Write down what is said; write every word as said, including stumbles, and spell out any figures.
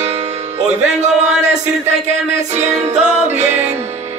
Hoy vengo a decirte que me siento bien.